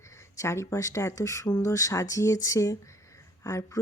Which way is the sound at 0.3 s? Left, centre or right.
Left.